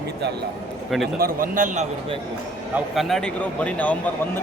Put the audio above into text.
ಸೀಮಿತ ಅಲ್ಲ. ನಂಬರ್ 1ಲ್ಲಿ ನಾವು ಇರಬೇಕು. ನಾವು ಕನ್ನಡಿಗರು ಬರೀ ನವೆಂಬರ್ 1.